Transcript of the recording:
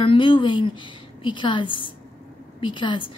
Moving because.